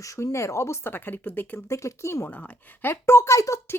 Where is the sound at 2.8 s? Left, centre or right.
Left.